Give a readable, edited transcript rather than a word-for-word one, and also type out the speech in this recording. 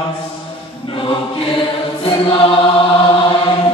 No guilt in life.